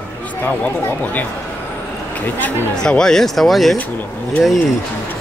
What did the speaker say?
Está guapo, guapo, tío. Qué chulo. Está guay, ¿eh? Está guay, ¿eh? Muy chulo, mucho, Y ahí. mucho, mucho.